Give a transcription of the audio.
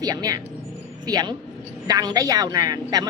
สียงเนี่ย เสียงดังได้ยาวนานแต่